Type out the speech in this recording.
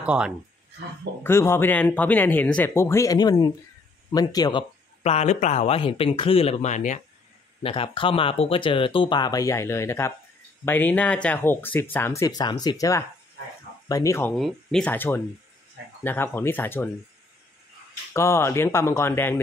ก่อน ครับผม คือพอพี่แนนเห็นเสร็จปุ๊บเฮ้ยอันนี้มันเกี่ยวกับปลาหรือเปล่าวะเห็นเป็นคลื่นอะไรประมาณเนี้ยนะครับ เข้ามาปุ๊บก็เจอตู้ปลาใบใหญ่เลยนะครับ ใบนี้น่าจะ60 30 30ใช่ป่ะ ใช่ครับ ใบนี้ของนิสาชน ใช่ครับ นะครับ ของนิสาชน ก็เลี้ยงปลามังกรแดง